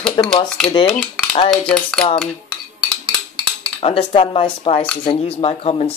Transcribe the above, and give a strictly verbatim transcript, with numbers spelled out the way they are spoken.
Put the mustard in. I just um understand my spices and use my common